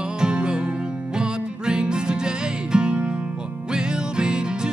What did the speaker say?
What brings today? What will be?